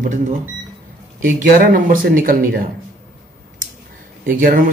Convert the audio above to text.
Button दो, 11 number से निकल नहीं रहा, 11 नंबर।